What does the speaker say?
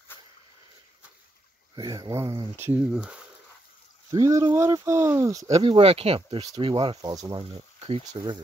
We got 1, 2, 3 little waterfalls. Everywhere I camp, there's 3 waterfalls along the creeks or rivers.